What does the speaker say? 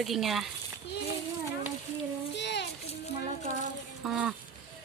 இருக்கீங்க? ஆ.